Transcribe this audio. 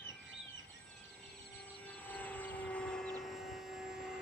(no speech)